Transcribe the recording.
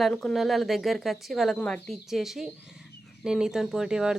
అనుకున్న వాళ్ళు వాళ్ళ దగ్గరికి వచ్చి వాళ్ళకి మట్టి ఇచ్చేసి నేను నీతో పోటీ.